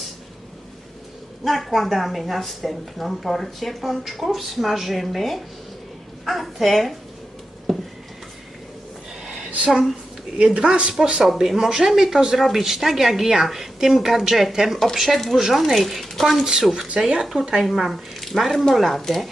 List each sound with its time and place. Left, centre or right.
1.5 s a woman's voice: centre
7.7 s a sound: centre
10.3 s speech: right
11.3 s a woman's voice: centre
17.3 s speech: centre
17.6 s a woman's voice: centre